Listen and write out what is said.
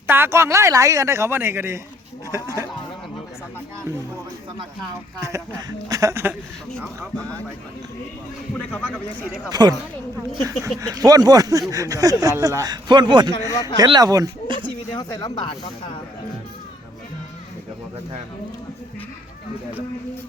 ตากล้องหลายๆ กันได้ เขามานี่ก็ดี สำนักงาน สำนักข่าวไทยนะครับ เอาไป ผู้ใดเข้ามากับยังสี่ได้ครับ พุ่น พุ่น พุ่น พุ่น พุ่น เห็นแล้วพุ่น ชีวิตนี้เขาใส่ลำบากเนาะครับ นี่ก็หัวกระทั่ง